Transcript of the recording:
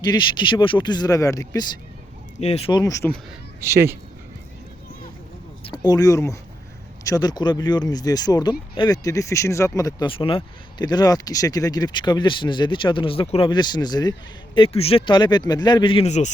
Giriş kişi başı 30 lira verdik biz. Sormuştum şey oluyor mu? Çadır kurabiliyor muyuz diye sordum. Evet dedi, fişinizi atmadıktan sonra dedi rahat şekilde girip çıkabilirsiniz dedi. Çadırınızı da kurabilirsiniz dedi. Ek ücret talep etmediler, bilginiz olsun.